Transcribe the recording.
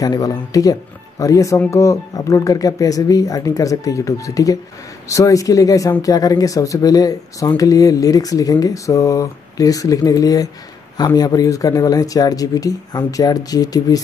दिखाने वाला हूँ, ठीक है। और ये सॉन्ग को अपलोड करके आप पैसे भी अर्निंग कर सकते हैं यूट्यूब से, ठीक है। सो इसके लिए गाइस हम क्या करेंगे, सबसे पहले सॉन्ग के लिए लिरिक्स लिखेंगे। सो लिरिक्स लिखने के लिए हम यहाँ पर यूज़ करने वाले हैं ChatGPT। हम ChatGPT।